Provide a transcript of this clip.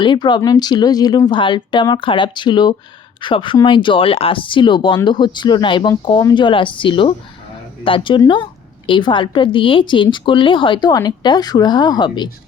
জলের প্রবলেম ছিল, যেরকম ভাল্বটা আমার খারাপ ছিল, সবসময় জল আসছিল, বন্ধ হচ্ছিল না এবং কম জল আসছিল, তার জন্য এই ভাল্বটা দিয়ে চেঞ্জ করলে হয়তো অনেকটা সুরাহা হবে।